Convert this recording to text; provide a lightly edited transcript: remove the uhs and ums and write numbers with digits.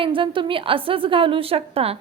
पैंजण तुम्ही असंच घालू शकता.